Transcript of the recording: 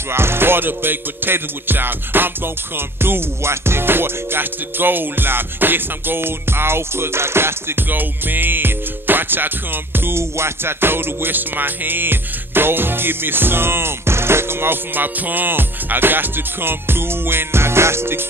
Or the baked potato with y'all. I'm gon' come through. Watch that boy, got to go live. Yes, I'm going off cause I got to go, man. Watch I come through. Watch I throw the west in my hand. Go and give me some. Break them off of my palm. I got to come through and I got to.